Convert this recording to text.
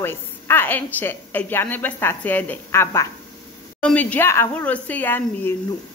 A ɛnkyɛ aduane bɛstart ɛdɛ aba. Medua ahorow sei a mmienu.